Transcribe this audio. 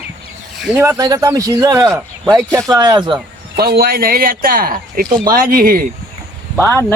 એની વાત નહીં કરતા, અમે સિંગર હ, બાઈક ખેંચવા આયા છે. પણ વાય નહીં રહેતા, એ તો બાજી. બહાર.